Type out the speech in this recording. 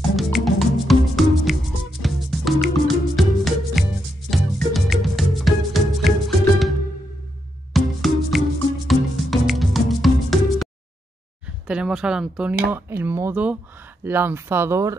Tenemos al Antonio en modo lanzador.